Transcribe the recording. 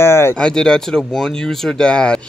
I did that to the one user that